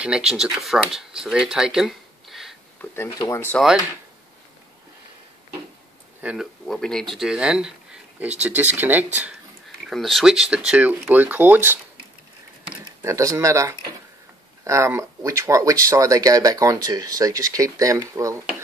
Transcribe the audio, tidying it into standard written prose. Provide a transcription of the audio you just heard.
Connections at the front. So they're taken. Put them to one side. And what we need to do then is to disconnect from the switch the two blue cords. Now it doesn't matter which side they go back onto, so just keep them, well,